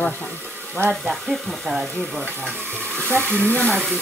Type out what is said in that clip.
باید دقیق متوجه باشن. شکی نیم از.